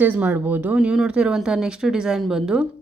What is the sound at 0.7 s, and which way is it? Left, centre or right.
Speech, centre.